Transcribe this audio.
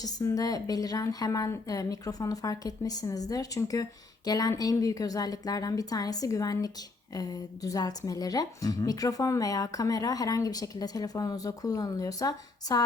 Köşesinde beliren hemen mikrofonu fark etmişsinizdir. Çünkü gelen en büyük özelliklerden bir tanesi güvenlik düzeltmeleri. Mikrofon veya kamera herhangi bir şekilde telefonunuzda kullanılıyorsa sağ